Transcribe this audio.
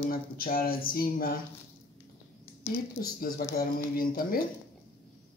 Una cuchara encima y pues les va a quedar muy bien también.